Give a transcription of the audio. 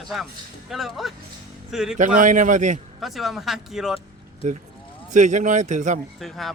ซ้ำก็เลยโอ๊ยซื้อดีกว่า จักหน่อยนะว่าติ เขาสิว่ามาขี่รถ ถือซื้อจักหน่อยถือซ้ำ ถือ5